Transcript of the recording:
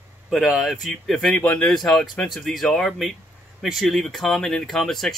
But if anyone knows how expensive these are, make sure you leave a comment in the comment section.